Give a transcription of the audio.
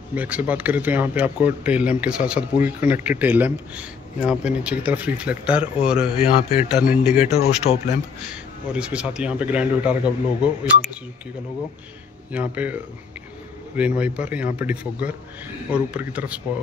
Back से बात करें तो यहाँ पे आपको टेल लैम्प के साथ साथ पूरी connected tail lamp, यहाँ पे नीचे की तरफ रिफ्लेक्टर और यहाँ पे टर्न इंडिकेटर और स्टॉप लैम्प, और इसके साथ यहाँ पे ग्रैंड विटारा का लोगो, यहाँ पे सुजुकी का लोगो, यहाँ पे रेन वाइपर, यहाँ पे डिफॉगर और ऊपर की तरफ।